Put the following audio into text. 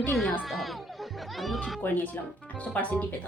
নিয়ে আসতে হবে। আমিও ঠিক করে নিয়েছিলাম 100%ই পেতাম।